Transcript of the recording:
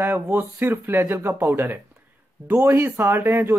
है वो सिर्फ फ्लैजिल का पाउडर है। दो ही साल्ट हैं जो।